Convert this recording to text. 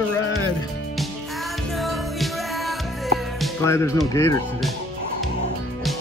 Ride. Glad there's no gators today.